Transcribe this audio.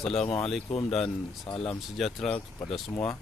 Assalamualaikum dan salam sejahtera kepada semua.